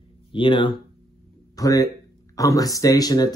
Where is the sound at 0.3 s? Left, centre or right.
Left.